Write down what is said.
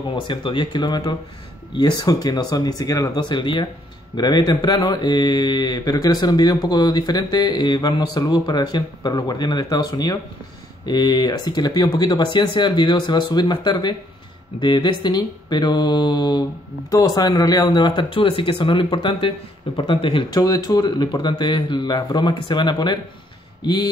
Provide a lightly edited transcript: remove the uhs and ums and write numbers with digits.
Como 110 kilómetros, y eso que no son ni siquiera las 12 del día. Grabé temprano, pero quiero hacer un video un poco diferente. Van unos saludos para la gente, para los guardianes de Estados Unidos. Así que les pido un poquito de paciencia, el video se va a subir más tarde de Destiny, pero todos saben en realidad dónde va a estar Xur, así que eso no es lo importante. Lo importante es el show de Xur, lo importante es las bromas que se van a poner. Y